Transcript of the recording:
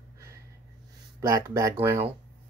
Black background.